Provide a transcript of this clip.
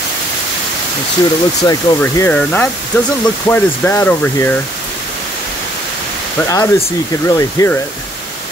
Let's see what it looks like over here. Doesn't look quite as bad over here, but obviously you could really hear it.